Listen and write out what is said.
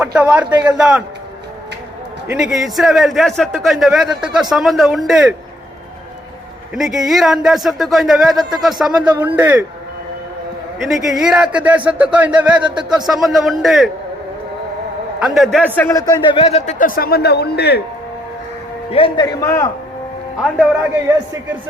வார்த்தைகள் தான். இன்னைக்கு இஸ்ரவேல் தேசத்துக்கும் இந்த வேதத்துக்கும் சம்பந்தம் உண்டு. இன்னைக்கு ஈரான் தேசத்துக்கும் இந்த வேதத்துக்கும் சம்பந்தம் உண்டு. இன்னைக்கு ஈராக்கு தேசத்துக்கும் இந்த வேதத்துக்கும் சம்பந்தம் உண்டு. அந்த தேசங்களுக்கும் இந்த வேதத்துக்கும் சம்பந்தம் உண்டு. ஏன் தெரியுமா? ஆண்டவராக இயேசு கிறிஸ்து.